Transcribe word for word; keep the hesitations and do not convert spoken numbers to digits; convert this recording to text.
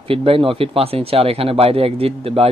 Feet by নয় fit পাঁচ ইঞ্চি। আর এখানে বাইরে এক্সিট।